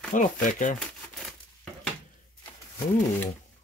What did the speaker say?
A little thicker. Ooh.